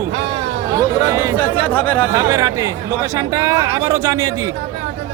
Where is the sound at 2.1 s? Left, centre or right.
Centre.